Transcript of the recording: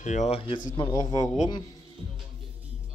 Ja, hier sieht man auch warum.